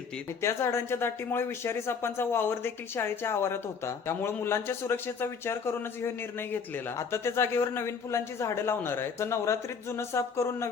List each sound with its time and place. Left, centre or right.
0.4 s speech: left